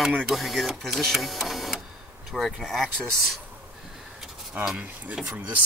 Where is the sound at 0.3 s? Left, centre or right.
Centre.